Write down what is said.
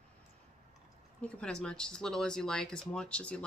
You can put as much, as little as you like, as much as you